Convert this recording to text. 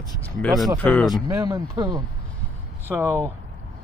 That's Mim and the famous Poon. Mim and Poon. So.